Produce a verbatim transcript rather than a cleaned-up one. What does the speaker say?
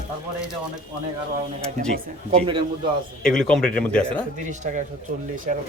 তারপরে এই যে অনেক অনেক আরো অনেক আইটেম আছে, জি, জি। কম রেটের মধ্যে আছে। এগুলি কম রেটের মধ্যে আছে না? একশো তিরিশ টাকা, একশো চল্লিশ, এরকম।